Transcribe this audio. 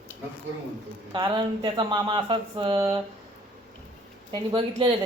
नको करू म्हणतो ते. कारण त्याचा मामा असाच त्यांनी बघितलेलं आहे.